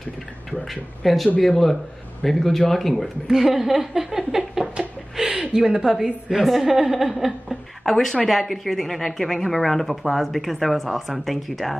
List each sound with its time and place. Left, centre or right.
0.5 s speech: centre
3.3 s speech: centre
4.7 s chuckle: centre
5.6 s a woman's voice: centre